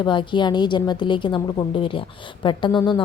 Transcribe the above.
ബാക്കിയാണ് ഈ ജന്മത്തിലേക്ക് നമ്മൾ കൊണ്ടുവരിക. പെട്ടെന്നൊന്നും.